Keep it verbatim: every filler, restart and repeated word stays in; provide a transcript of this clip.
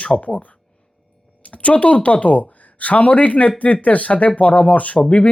সফর। চতুর্থত, সামরিক নেতৃত্বের সাথে পরামর্শ। বিভিন্ন।